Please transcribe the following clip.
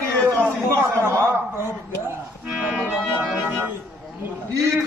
సింహాసనమా? ఈ.